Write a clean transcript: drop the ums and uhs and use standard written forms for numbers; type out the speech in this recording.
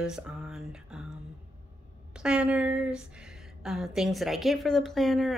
On planners, things that I get for the planner.